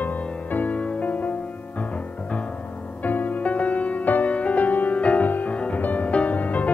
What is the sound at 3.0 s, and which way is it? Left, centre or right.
Music, left.